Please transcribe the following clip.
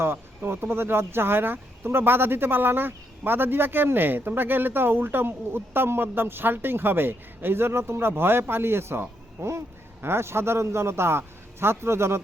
তোমাদের লজ্জা হয় না? তোমরা বাধা দিতে পারলা না? বাধা দিবা কেমনে? তোমরা গেলে তো উল্টা উত্তম মধ্যম শাল্টিং হবে, এই জন্য তোমরা ভয়ে পালিয়েছ। হ্যাঁ, সাধারণ জনতা, ছাত্র জনতা।